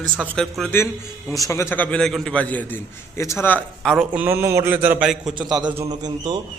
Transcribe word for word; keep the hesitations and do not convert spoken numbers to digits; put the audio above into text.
Subscribe করে দিন এবং সঙ্গে থাকা বেল আইকনটি বাজিয়ে দিন। এছাড়া আরও অন্য অন্য মডেলের যারা বাইক খুঁজছেন, তাদের জন্য কিন্তু।